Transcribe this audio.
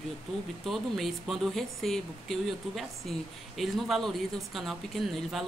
YouTube todo mês, quando eu recebo, porque o YouTube é assim, eles não valorizam os canais pequenos, eles valorizam.